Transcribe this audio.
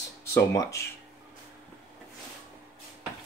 So much.